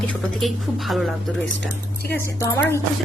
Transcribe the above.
ছোট থেকেই খুব ভালো লাগতো ড্রেসটা, ঠিক আছে? তো আমার ইচ্ছে ছিল।